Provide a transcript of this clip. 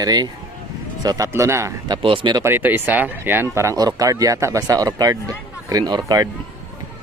So tatlo na. Tapos meron pa rito isa. Yan, parang orchard yata. Basta orchard. Green orchard.